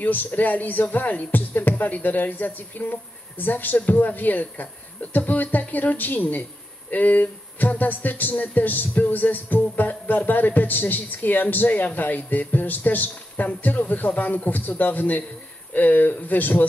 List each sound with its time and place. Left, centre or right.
0.0 s speech: left